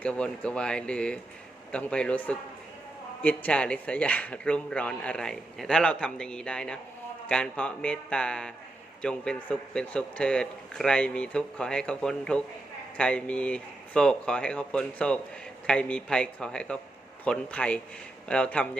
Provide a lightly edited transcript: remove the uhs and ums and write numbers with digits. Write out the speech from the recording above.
กระวนกระวายหรือต้องไปรู้สึก อิจฉาริษยารุ่มร้อนอะไร ถ้าเราทำอย่างนี้ได้นะ การเพาะเมตตาจงเป็นสุขเป็นสุขเถิด ใครมีทุกข์ขอให้เขาพ้นทุกข์ ใครมีโศกขอให้เขาพ้นโศก ใครมีภัยขอให้เขาพ้นภัย เราทำ